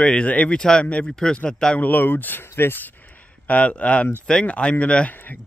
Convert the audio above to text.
Is that every time, every person that downloads this thing, I'm gonna